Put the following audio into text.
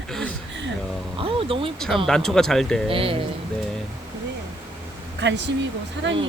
야, 아우, 너무 예쁘다. 참 난초가 잘 돼. 네. 네. 그래. 관심이고 사랑이고.